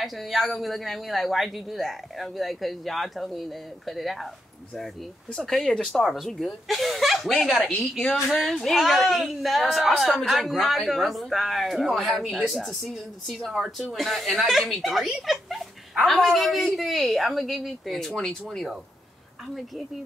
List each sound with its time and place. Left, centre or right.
0.0 s speech: centre
5.4 s speech: centre